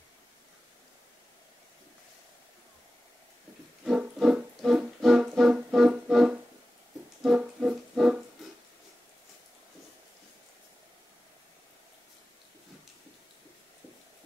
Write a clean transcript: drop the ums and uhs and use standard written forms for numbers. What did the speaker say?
(no speech)